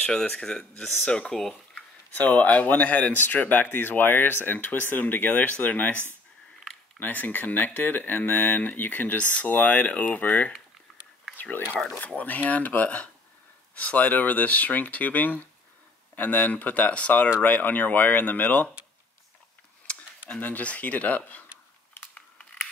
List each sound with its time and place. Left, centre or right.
0.0 s speech: centre
2.1 s speech: left
12.2 s speech: left
20.3 s speech: left
22.1 s a sound: left